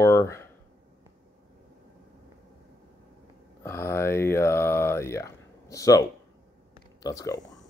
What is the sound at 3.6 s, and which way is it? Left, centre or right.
Speech, centre.